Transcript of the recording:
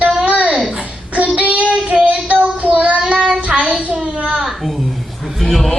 은 그들의 죄에서 구원한 자이십니다. 오, 그렇군요.